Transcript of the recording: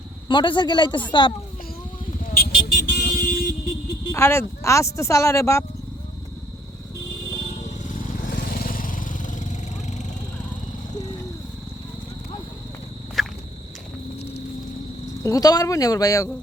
Motorcycle আইতেছে চাপ। আরে আস্তে চালা রে বাপ। গুতো মারবো নি আবার ভাইয়া গো।